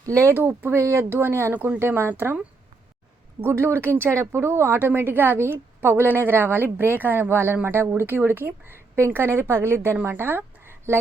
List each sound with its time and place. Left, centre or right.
0.0 s speech: right
0.3 s speech: right
1.5 s a woman's voice: centre
3.4 s a woman's voice: right